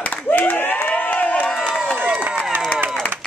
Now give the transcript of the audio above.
Yeah!